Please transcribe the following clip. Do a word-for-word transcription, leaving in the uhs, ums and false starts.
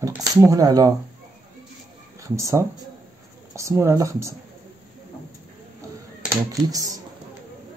نقسمو هنا على خمسة، نقسمو هنا على خمسة، donc x.